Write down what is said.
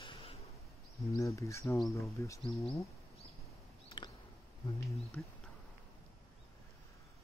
Ne bih znao da objasnim ovo, ali nije ni bitno.